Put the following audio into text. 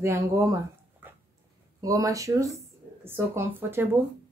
They are Ngoma shoes, so comfortable.